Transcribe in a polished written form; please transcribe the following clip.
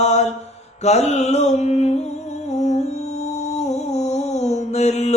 കല്ലും നെല്ലും.